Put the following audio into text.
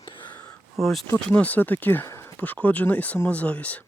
Ось тут у нас все-таки пошкоджена і сама зав'язь.